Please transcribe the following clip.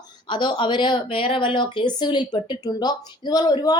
അതോ അവർ വേറെ വല്ല കേസുകളിൽ പെട്ടിട്ടുണ്ടോ, ഇതുപോലെ ഒരുപാട്.